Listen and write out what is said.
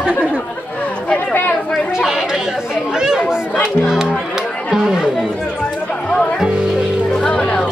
Oh no.